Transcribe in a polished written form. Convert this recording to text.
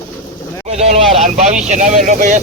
दोन वार आणि 2299 रुपये.